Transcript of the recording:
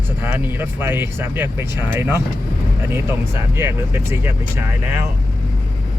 สถานีรถไฟสามแยกไฟฉายเนาะ อันนี้ตรงสามแยกหรือเป็นสี่แยกไฟฉายแล้ว